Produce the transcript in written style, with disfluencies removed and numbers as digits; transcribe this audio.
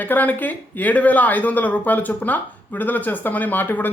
ఎకరానికి 7,500 రూపాయల చొప్పున విడుదల చేస్తామని మాట ఇవ్వడం.